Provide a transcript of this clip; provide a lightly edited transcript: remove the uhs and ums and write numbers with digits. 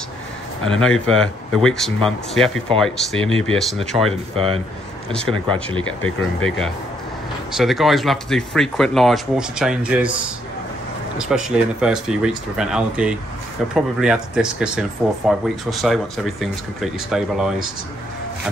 And then over the weeks and months, the epiphytes, the Anubias and the trident fern are just going to gradually get bigger and bigger. So the guys will have to do frequent large water changes, especially in the first few weeks to prevent algae. They'll probably add the discus in 4 or 5 weeks or so once everything's completely stabilised. And